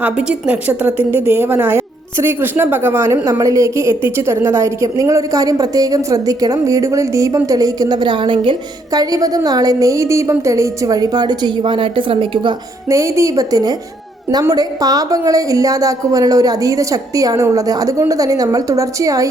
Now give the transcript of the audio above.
അഭിജിത്ത് നക്ഷത്രത്തിന്റെ ദേവനായ ശ്രീകൃഷ്ണ ഭഗവാനും നമ്മളിലേക്ക് എത്തിച്ചു തരുന്നതായിരിക്കും. നിങ്ങളൊരു കാര്യം പ്രത്യേകം ശ്രദ്ധിക്കണം. വീടുകളിൽ ദീപം തെളിയിക്കുന്നവരാണെങ്കിൽ കഴിവതും നാളെ നെയ് ദീപം തെളിയിച്ച് വഴിപാട് ചെയ്യുവാനായിട്ട് ശ്രമിക്കുക. നെയ് ദീപത്തിന് നമ്മുടെ പാപങ്ങളെ ഇല്ലാതാക്കുവാനുള്ള ഒരു അതീത ശക്തിയാണ് ഉള്ളത്. അതുകൊണ്ട് തന്നെ നമ്മൾ തുടർച്ചയായി